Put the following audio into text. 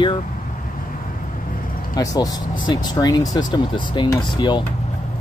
Here, nice little sink straining system with the stainless steel.